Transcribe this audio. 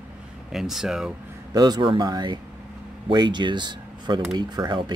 And so those were my wages for the week for helping.